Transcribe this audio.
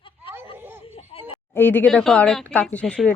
এইদিকে দেখো আরেক কাকি শাশুড়ি।